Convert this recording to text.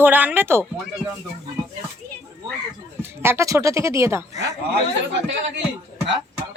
ধরে আনবে তো? একটা ছোট থেকে দিয়ে দাও।